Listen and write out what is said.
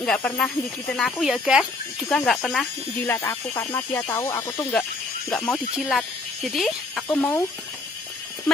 Nggak pernah gigitin aku ya guys, juga nggak pernah jilat aku karena dia tahu aku tuh nggak mau dijilat. Jadi aku mau.